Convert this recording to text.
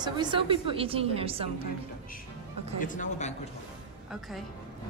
So we saw people eating here sometimes. Okay. It's now a banquet hall. Okay.